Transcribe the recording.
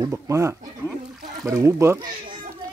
Ngubek, Mak. Bareng ngubek.